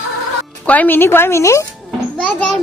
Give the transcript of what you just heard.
কয় মিনি, কয় মিনি?